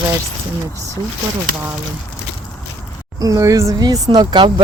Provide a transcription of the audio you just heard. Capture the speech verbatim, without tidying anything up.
Версті не всю порвали. Ну і звісно, ка бе.